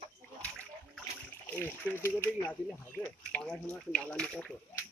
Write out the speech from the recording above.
এই একটু এদিক ওদিক না দিলে হবে? পাঙাশ মাছ নালানি কত?